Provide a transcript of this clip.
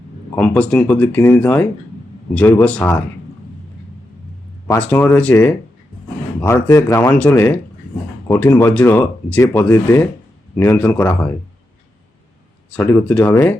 Composting পদ্ধতি কী নির্মিত হয়? জৈব সার। 5 নম্বর রয়েছে, ভারতের গ্রামাঞ্চলে কঠিন বর্জ্য যে পদ্ধতিতে নিয়ন্ত্রণ করা হয়? সঠিক উত্তরটি হবে